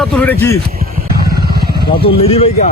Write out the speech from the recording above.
রাতুল, এটা কি? রাতুল, লেডি বাইকা।